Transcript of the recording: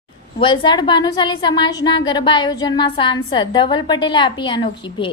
વલસાડ ભાનુશાલી સમાજના ગરબા આયોજનમાં સાંસદ ધવલ પટેલે આપી અનોખી ભેટ.